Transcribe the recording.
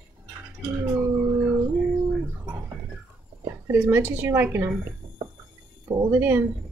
Ooh. Put as much as you like in them. Fold it in.